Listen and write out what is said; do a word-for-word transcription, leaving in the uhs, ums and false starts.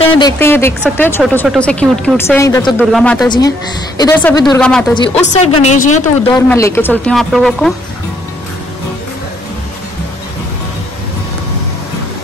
देखते हैं, ये देख सकते हो छोटू छोटू से क्यूट क्यूट से हैं। इधर तो दुर्गा माता जी हैं, इधर सभी दुर्गा माता जी, उस साइड गणेश जी हैं, तो उधर मैं लेके चलती हूँ आप लोगों को।